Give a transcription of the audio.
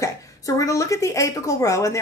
Okay, so we're going to look at the apical row, and there